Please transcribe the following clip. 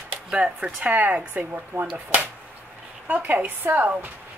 But for tags, they work wonderful. Okay, so